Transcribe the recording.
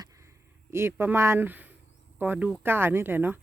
อีกประมาณ ก็ดูก้านี่แหละเนาะ